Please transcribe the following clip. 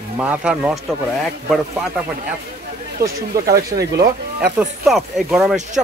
মাথা নষ্ট করা, একবার ফাটাফাটি, এত সুন্দর কালেকশন এগুলো, এত সফট, এই গরমের সব।